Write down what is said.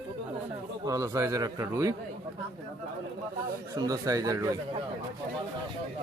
ভালো সাইজের একটা রুই, সুন্দর সাইজের রুই।